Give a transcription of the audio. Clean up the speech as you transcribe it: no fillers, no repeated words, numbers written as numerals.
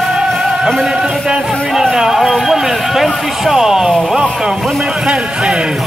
Coming into the dance arena now, our women's fancy shawl. Welcome, women's fancy.